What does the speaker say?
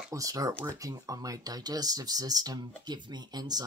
Will start working on my digestive system, give me enzymes.